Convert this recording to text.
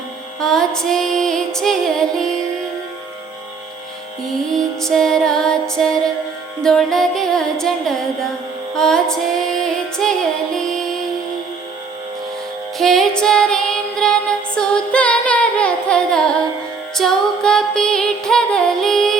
ಆಚೆ ಈಚೆಯಲಿ, ಈ ಚರಾಚರದೊಳಗೆ ಅಜಂಡದ ಆಚೆ ಈಚೆಯಲಿ, ಖೇಚರೇಂದ್ರನ ಸೂತನ ರಥದ ಚೌಕಪೀಠದಲ್ಲಿ.